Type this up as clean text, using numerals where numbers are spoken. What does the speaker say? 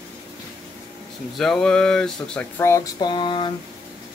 Some zoas, looks like frog spawn.